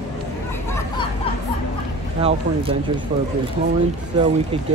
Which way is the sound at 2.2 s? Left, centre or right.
Centre.